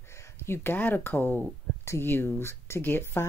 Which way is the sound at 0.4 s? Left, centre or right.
Left.